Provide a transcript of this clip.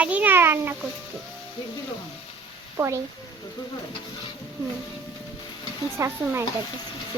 পারি না রান্না করতে। পরে শাশুড়ি মায়ের কাছে শিখছি।